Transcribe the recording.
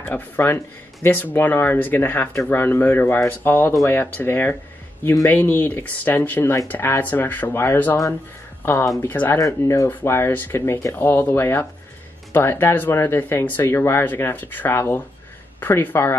Up front, this one arm is going to have to run motor wires all the way up to there. You may need extension, like to add some extra wires on, because I don't know if wires could make it all the way up. But that is one other thing, so your wires are going to have to travel pretty far.